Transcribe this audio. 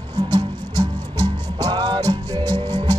About a thing.